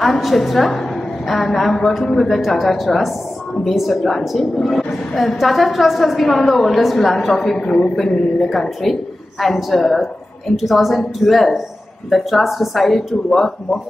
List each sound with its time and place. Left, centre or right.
0.0 s a woman's voice: centre
7.5 s a man's voice: centre
7.9 s a woman's voice: centre